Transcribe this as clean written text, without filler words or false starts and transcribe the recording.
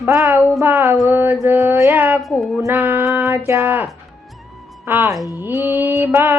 भाऊ भावजया कुणाच्या, आई.